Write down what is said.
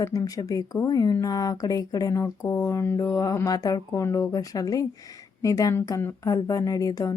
20 ನಿಮಿಷ ಬೇಕು. ಇವನು ಆ ಕಡೆ ಈ ಕಡೆ ನೋಡಿಕೊಂಡು ಮಾತಾಡಿಕೊಂಡು ಹೋಗೋಷ್ಟರಲ್ಲಿ ನಿಧಾನಕ್ಕೆ ಅಲ್ವಾ ನಡೆಯೋದು.